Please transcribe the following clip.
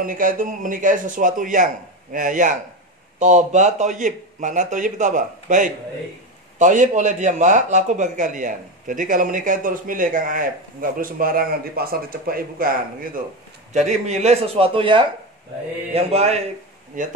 Menikah itu menikahi sesuatu yang, ya, yang toba toyib. Makna toyib itu apa? Baik. Toyib oleh dia mak laku bagi kalian. Jadi kalau menikah itu harus milih Kang Aep, nggak boleh sembarangan di pasar dicebai, bukan gitu. Jadi milih sesuatu yang baik. Ya.